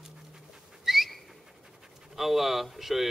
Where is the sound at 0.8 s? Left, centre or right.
Centre.